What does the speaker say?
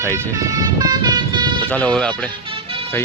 થાય છે. તો ચાલો, હવે આપણે.